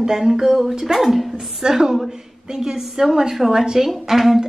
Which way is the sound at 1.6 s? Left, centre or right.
Centre.